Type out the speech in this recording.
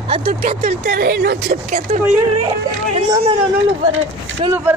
Ha toccato il terreno, ha toccato il terreno. No, no, no, non lo fare, non lo fare.